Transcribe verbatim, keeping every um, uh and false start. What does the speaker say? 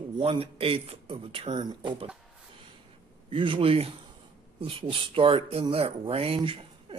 one eighth of a turn open. Usually this will start in that range.